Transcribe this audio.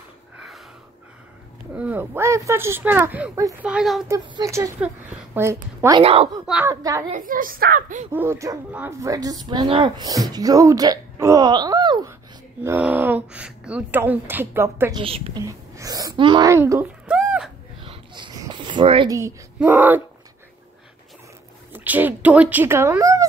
Wait, fidget spinner! We fight off the fidget spinner! Wait, wait, no! Oh, that is just stop! You took my fidget spinner! You did. Oh, no! You don't take your fidget spinner. Mine goes. Freddy, not. Toy Chica.